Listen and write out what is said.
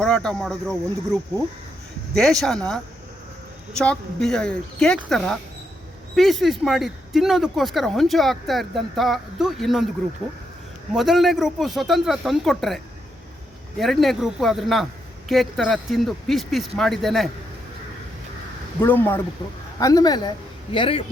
ಹೋರಾಟ ಮಾಡಿದ್ರು ಒಂದು ಗ್ರೂಪು, ದೇಶನ ಕೇಕ್ ಥರ ಪೀಸ್ ಪೀಸ್ ಮಾಡಿ ತಿನ್ನೋದಕ್ಕೋಸ್ಕರ ಹೊಂಚು ಹಾಕ್ತಾ ಇದ್ದಂಥದ್ದು ಇನ್ನೊಂದು ಗ್ರೂಪು. ಮೊದಲನೇ ಗ್ರೂಪು ಸ್ವತಂತ್ರ ತಂದುಕೊಟ್ರೆ, ಎರಡನೇ ಗ್ರೂಪು ಅದನ್ನು ಕೇಕ್ ಥರ ತಿಂದು ಪೀಸ್ ಪೀಸ್ ಮಾಡಿದ್ದೇನೆ ಗುಳುಂ ಮಾಡಿಬಿಟ್ರು. ಅಂದಮೇಲೆ.